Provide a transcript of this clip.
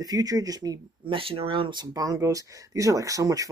The future, just me messing around with some bongos. These are like so much fun.